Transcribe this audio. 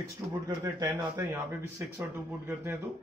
6 2 put करते हैं 10 आता है, यहाँ पे भी 6 और 2 पुट करते हैं तो।